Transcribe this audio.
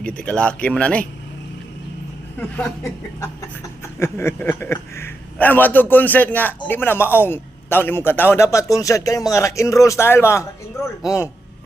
Giti kalaki mo na ni. Ay, mo to concert nga, di mo na maong. Taon nimo katahon dapat concert kayo mga rock and roll style ba? Rock and roll. Oh.